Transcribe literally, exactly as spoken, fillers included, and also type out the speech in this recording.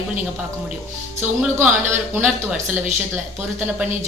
நீங்க பார்க்க முடியும். ஸோ உங்களுக்கும் ஆண்டவர் உணர்த்துவார் சில விஷயத்துல பொருத்தனை பண்ணி.